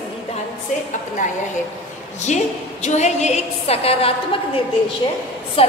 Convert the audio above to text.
संविधान से अपनाया है। ये जो है ये एक सकारात्मक निर्देश है।